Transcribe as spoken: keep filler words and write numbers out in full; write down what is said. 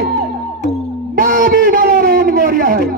बाबू बलराम गोरिया है।